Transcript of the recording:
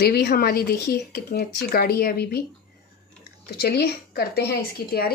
Gravy हमारी देखिए कितनी अच्छी गाढ़ी है अभी भी। तो चलिए करते हैं इसकी तैयारी।